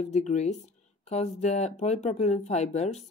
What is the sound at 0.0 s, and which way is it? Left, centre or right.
Speech, left.